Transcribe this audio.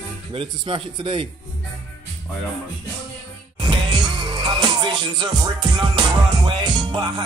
Ready to smash it today? I am, man. Having visions of ripping on the runway, but I